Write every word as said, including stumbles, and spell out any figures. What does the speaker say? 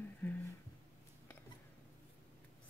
Mm-hmm.